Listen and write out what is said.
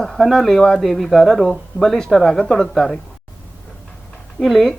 ಹಣ ಲೇವಾದೇವಿಗಾರರು ಬಲಿಷ್ಠರಾಗತೊಡಗುತ್ತಾರೆ. ಇಲ್ಲಿ.